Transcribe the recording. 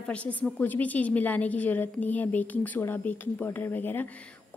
इसमें कुछ भी चीज़ मिलाने की ज़रूरत नहीं है, baking soda, baking powder वगैरह।